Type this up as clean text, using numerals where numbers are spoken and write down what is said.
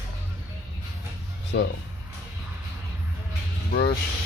So, brush.